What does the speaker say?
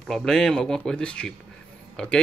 Problema, alguma coisa desse tipo, ok?